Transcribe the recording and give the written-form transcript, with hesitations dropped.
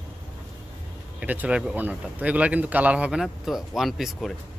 এটা চলে আসবে ওড়নাটা। তো এগুলা কিন্তু কালার হবে না, তো ওয়ান পিস করে।